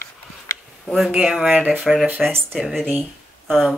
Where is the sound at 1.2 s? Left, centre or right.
Centre.